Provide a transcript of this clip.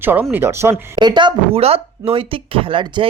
চরম নিদর্শন। এটা ভূরাজনৈতিক খেলার জায়গা।